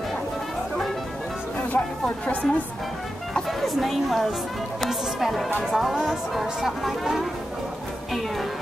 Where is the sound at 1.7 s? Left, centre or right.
Left.